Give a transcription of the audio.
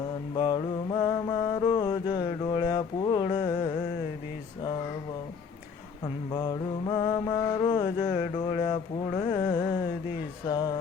बाळू मामा रोज डोळ्या पुढं दिसावा, बाळू मामा रोज डोळ्या पुढं दिसावा.